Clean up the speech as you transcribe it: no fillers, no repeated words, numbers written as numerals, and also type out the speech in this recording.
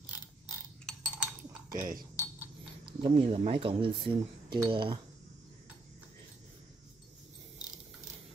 Ok, giống như là máy còn nguyên zin chưa.